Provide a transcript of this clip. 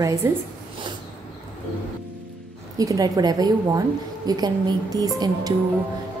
Surprises. You can write whatever you want. You can make these into